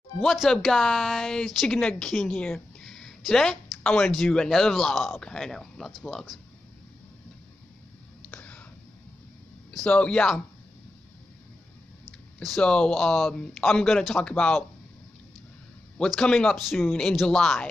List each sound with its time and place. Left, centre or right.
0.2 s speech: centre
2.3 s a sound: centre
4.2 s speech: centre
8.3 s a sound: centre
9.8 s speech: centre
12.4 s speech: centre
12.6 s speech: centre
16.2 s speech: centre